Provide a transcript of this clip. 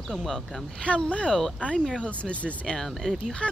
Welcome, welcome. Hello, I'm your host, Mrs. M, and if you